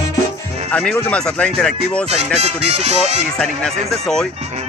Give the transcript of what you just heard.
Amigos de Mazatlán Interactivo, San Ignacio Turístico y San Ignacenses Hoy.